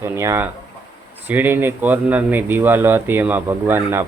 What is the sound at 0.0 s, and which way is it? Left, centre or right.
A man's voice, centre.